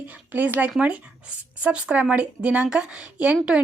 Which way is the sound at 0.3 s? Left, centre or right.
Right.